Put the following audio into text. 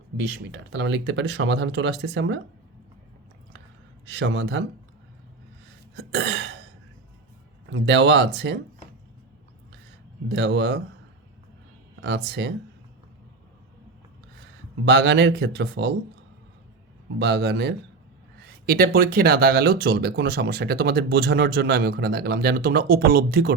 20 metre. তাহলে আমরা লিখতে পারি, সমাধান চলে আসতেছে। আমরা সমাধান দেওয়া আছে, দেওয়া আছে বাগানের ক্ষেত্রফল, বাগানের, এটা পরীক্ষায় না দাগালেও চলবে, কোনো সমস্যা, এটা তোমাদের বোঝানোর জন্য আমি ওখানে দাগালাম যেন তোমরা উপলব্ধি করতে।